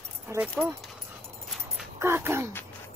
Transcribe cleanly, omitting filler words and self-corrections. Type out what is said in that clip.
Aray ko. Kakang.